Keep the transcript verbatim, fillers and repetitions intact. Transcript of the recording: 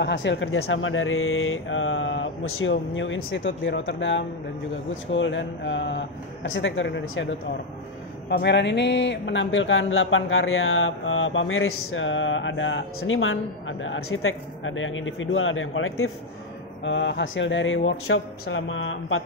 Hasil kerjasama dari uh, Museum New Institute di Rotterdam dan juga Good School dan uh, arsitektur indonesia titik org. Pameran ini menampilkan delapan karya uh, pameris, uh, ada seniman, ada arsitek, ada yang individual, ada yang kolektif. Uh, hasil dari workshop selama empat.